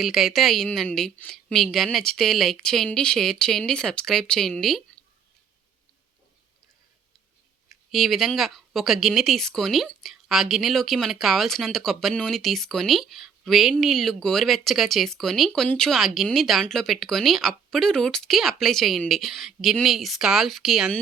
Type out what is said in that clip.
అయితే అయ్యిందండి. మీకు కానీ నచ్చితే లైక్ చేయండి, షేర్ చేయండి, సబ్స్క్రైబ్ చేయండి. ఈ విధంగా ఒక గిన్నె తీసుకొని ఆ గిన్నెలోకి మనకు కావాల్సినంత కొబ్బరి నూనె తీసుకొని వేడి నీళ్ళు గోరువెచ్చగా చేసుకొని కొంచెం ఆ గిన్నె దాంట్లో పెట్టుకొని అప్పుడు రూట్స్కి అప్లై చేయండి. గిన్నె స్కాల్ఫ్కి.